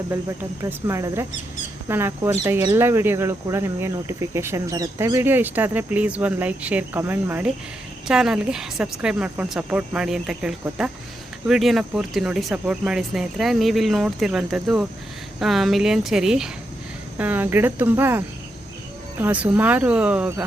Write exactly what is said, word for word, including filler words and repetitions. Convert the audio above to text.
Bell button press ಮಾಡಿದ್ರೆ ನಾನು ಹಾಕುವಂಥ ಎಲ್ಲ ವಿಡಿಯೋಗಳು ಕೂಡ ನಿಮಗೆ ನೋಟಿಫಿಕೇಷನ್ ಬರುತ್ತೆ. ವಿಡಿಯೋ ಇಷ್ಟ ಆದರೆ ಪ್ಲೀಸ್ ಒಂದು like, share, comment ಮಾಡಿ, ಚಾನಲ್ಗೆ ಸಬ್ಸ್ಕ್ರೈಬ್ ಮಾಡ್ಕೊಂಡು ಸಪೋರ್ಟ್ ಮಾಡಿ ಅಂತ ಕೇಳ್ಕೊತಾ ವಿಡಿಯೋನ ಪೂರ್ತಿ ನೋಡಿ ಸಪೋರ್ಟ್ ಮಾಡಿ ಸ್ನೇಹಿತರೆ. ನೀವಿಲ್ಲಿ ನೋಡ್ತಿರುವಂಥದ್ದು ಮಿಲಿಯನ್ ಚೆರಿ ಗಿಡ ತುಂಬ ಸುಮಾರು.